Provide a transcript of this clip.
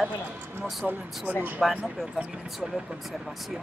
No solo en suelo urbano, pero también en suelo de conservación.